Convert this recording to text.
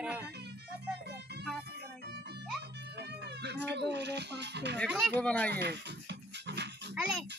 एक हमको बनाइए।